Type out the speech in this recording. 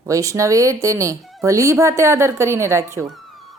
વૈષ્ણવે તેને ભલી ભાતે આદર કરીને રાખ્યો.